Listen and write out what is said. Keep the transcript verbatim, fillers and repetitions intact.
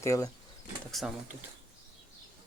Так само тут.